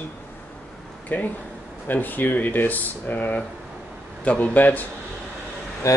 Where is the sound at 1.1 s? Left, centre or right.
Left.